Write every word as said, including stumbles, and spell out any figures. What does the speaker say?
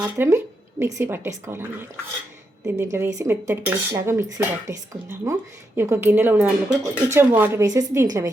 మాత్రమే మిక్సీ పట్టేసుకోవాలన్నమాట. దీన్ని దీంట్లో వేసి మెత్తటి పేస్ట్ లాగా మిక్సీ పట్టేసుకుందాము. ఈ యొక్క గిన్నెలో ఉన్న దాంట్లో కూడా కొంచెం వాటర్ వేసేసి దీంట్లో.